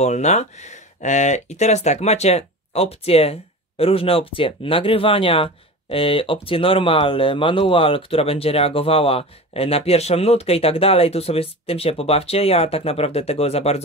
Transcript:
Wolna. I teraz tak, macie opcje, różne opcje nagrywania, opcję normal, manual, która będzie reagowała na pierwszą nutkę i tak dalej. Tu sobie z tym się pobawcie. Ja tak naprawdę tego za bardzo